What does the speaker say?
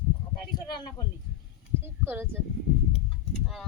তাড়াতাড়ি করে রান্না করনি। ঠিক করেছে। আর।